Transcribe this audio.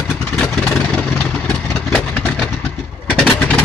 (no speech)